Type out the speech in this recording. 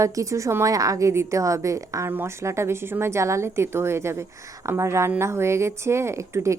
কিছু সময় আগে দিতে হবে, আর মশলাটা বেশি সময় জ্বালালে তেতো হয়ে যাবে। আমার রান্না হয়ে গেছে, একটু ঢেকে।